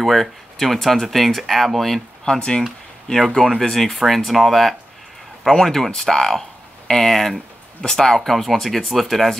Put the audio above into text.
Everywhere, doing tons of things, Abilene, hunting, you know, going and visiting friends and all that. But I want to do it in style, and the style comes once it gets lifted, as